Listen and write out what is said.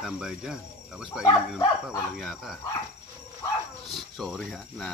Tambay dyan. Tapos painom-inom ka pa, walang yaka. Sorry ha, na.